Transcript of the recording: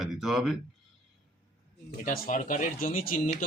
দিতে হবে। এটা সরকারের জমি চিহ্নিত।